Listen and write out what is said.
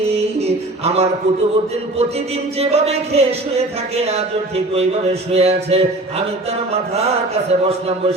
আমার কুতুবউদ্দিন প্রতিদিন যেভাবে খেয়ে শুয়ে থাকে আজও ঠিক ওইভাবে শুয়ে আছে। আমি তার মাথার কাছে বসলাম।